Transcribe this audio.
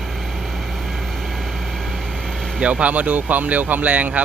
เดี๋ยวพามาดูความเร็วความแรงครับ